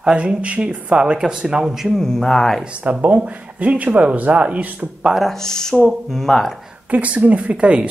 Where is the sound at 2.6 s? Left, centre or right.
Right.